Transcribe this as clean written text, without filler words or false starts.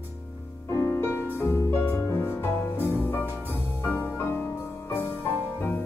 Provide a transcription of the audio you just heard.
(no speech)